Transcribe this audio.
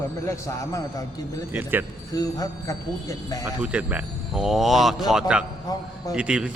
มือนเป็นเลข3มากแต่จริงเป็นเลข 7 คือพระกระทู้เจ็ดแบบ พระทูเจ็ดแบบอ๋อถอดจาก ห้อง อีตี